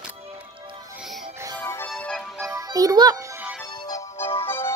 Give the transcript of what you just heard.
E rua.